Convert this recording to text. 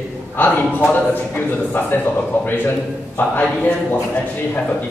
Are the important attributes to the success of a corporation, but IBM was actually have a